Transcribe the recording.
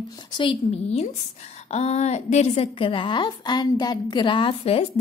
So it means there is a graph, and that graph is